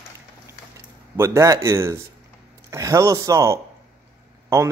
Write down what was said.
But that is hella salt on